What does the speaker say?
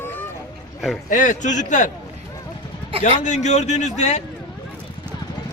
Evet. Evet çocuklar. Yangın gördüğünüzde.